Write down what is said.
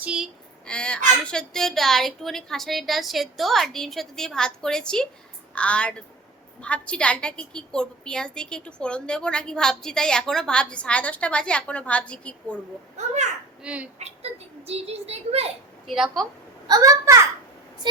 আলু সেদ্ধ আর একটুখানি খাসারির ডাল সেদ্ধ আর ডিম সেদ্ধ দিয়ে ভাত করেছি। আর ভাবছি ডালটাকে কি করব, পেঁয়াজ দিয়ে কি একটু ফোড়ন দেবো নাকি ভাবছি, তাই এখনো ভাবছি। 10:30 বাজে, এখনো ভাবছি কি করব। একটা জিনিস দেখবে? কিরকম? ও বাবা।